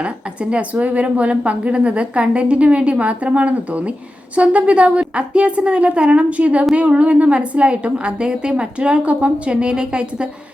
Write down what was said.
അച്ഛന്റെ അസുഖ വിവരം പോലും പങ്കിടുന്നത് കണ്ടന്റിന് വേണ്ടി മാത്രമാണെന്ന് തോന്നി. സ്വന്തം പിതാവ് അത്യാസന്ന നില തരണം ചെയ്തേ ഉള്ളൂ എന്ന് മനസ്സിലായിട്ടും അദ്ദേഹത്തെ മറ്റൊരാൾക്കൊപ്പം ചെന്നൈയിലേക്ക് അയച്ചത്.